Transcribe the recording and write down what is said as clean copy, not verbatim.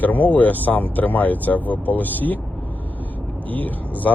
Кермовує, сам тримається в полосі і.